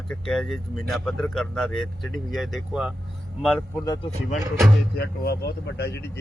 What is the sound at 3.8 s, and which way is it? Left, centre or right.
Speech, centre.